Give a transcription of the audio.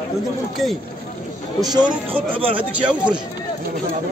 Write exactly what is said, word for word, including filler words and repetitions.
نقول لك كاين والشروط خط عبارة هذاك الشيء عاود خرج.